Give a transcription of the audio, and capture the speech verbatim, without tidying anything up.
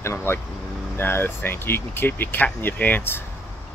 And I'm like, no, thank you. You can keep your cat in your pants.